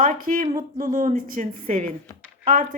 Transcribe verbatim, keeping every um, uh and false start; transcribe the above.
Baki mutluluğun için sevin. Artık.